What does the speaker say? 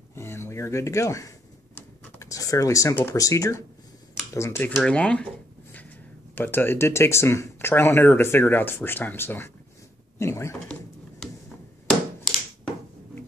And we are good to go. It's a fairly simple procedure. Doesn't take very long, but it did take some trial and error to figure it out the first time. So anyway.